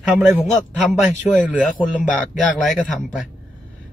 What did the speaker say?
ทำอะไรผมก็ทำไปช่วยเหลือคนลำบากยากไร้ก็ทำไป